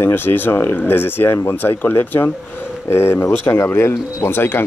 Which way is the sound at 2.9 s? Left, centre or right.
Left.